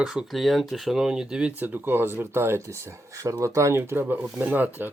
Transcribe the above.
Так що, клієнти, шановні, дивіться, до кого звертаєтеся. Шарлатанів треба обминати.